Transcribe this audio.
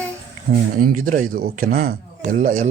ಹಿಂಗಿದ್ರೆ 5, ಓಕೆನಾ? ಎಲ್ಲ ಎಲ್ಲ.